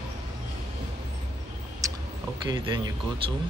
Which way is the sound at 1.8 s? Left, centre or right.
Centre.